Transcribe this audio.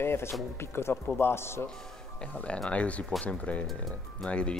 Facciamo un picco troppo basso. E vabbè, non è che si può sempre, non è che devi.